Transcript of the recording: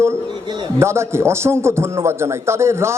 দাদাকে অসংখ্য ধন্যবাদ জানাই। তাদের।